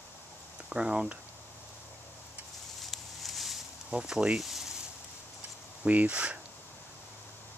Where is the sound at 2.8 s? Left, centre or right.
Centre.